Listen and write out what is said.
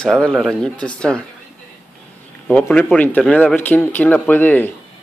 La arañita esta. Lo voy a poner por internet a ver quién la puede.